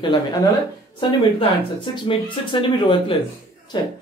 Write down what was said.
எல்லாமே. அதனால சென்டிமீட்டர் தான் ஆன்சர். 6 சென்டிமீட்டர் உயரத்தில் இருக்கு. சரி.